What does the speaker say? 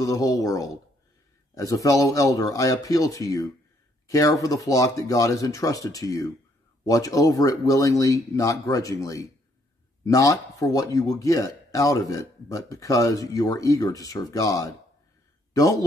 The whole world. As a fellow elder, I appeal to you. Care for the flock that God has entrusted to you. Watch over it willingly, not grudgingly. Not for what you will get out of it, but because you are eager to serve God. Don't